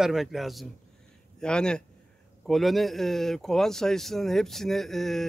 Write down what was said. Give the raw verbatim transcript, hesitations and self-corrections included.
Vermek lazım. Yani koloni e, kovan sayısının hepsini e,